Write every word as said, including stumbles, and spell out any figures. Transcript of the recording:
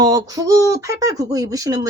어, 구구, 팔팔구구 입으시는 분.